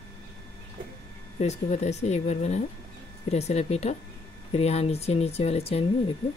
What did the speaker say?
फिर इसके बाद ऐसे एक बार बनाया, फिर ऐसे लपेटा, फिर यहाँ नीचे नीचे वाले चैन में देखिए।